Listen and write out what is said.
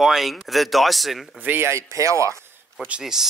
Buying the Dyson V8 Power. Watch this.